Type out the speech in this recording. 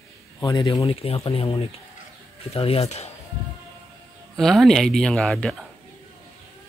Oh, ini ada yang unik nih, apa nih yang unik? Kita lihat. Ah, ini ID-nya nggak ada.